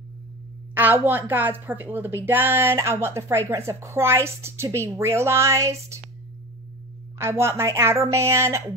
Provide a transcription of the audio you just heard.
I want God's perfect will to be done. I want the fragrance of Christ to be realized. I want my outer man